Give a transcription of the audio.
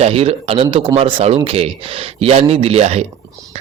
शाहीर अनंतकुमार साळुंखे यांनी दिली आहे.